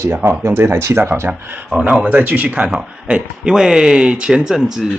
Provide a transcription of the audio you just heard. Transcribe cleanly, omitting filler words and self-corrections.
啊，用这台气炸烤箱。哦，那我们再继续看哈，因为前阵子。